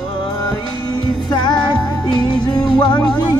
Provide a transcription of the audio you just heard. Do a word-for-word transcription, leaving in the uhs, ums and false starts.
所以才一直忘记。